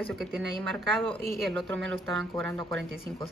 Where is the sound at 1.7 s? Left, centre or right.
Right.